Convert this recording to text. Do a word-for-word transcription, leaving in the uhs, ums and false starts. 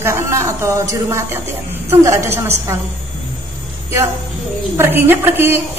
Anak atau di rumah hati-hati, itu nggak ada sama sekali. Ya perginya pergi.